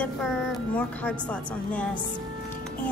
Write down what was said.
Zipper, more card slots on this.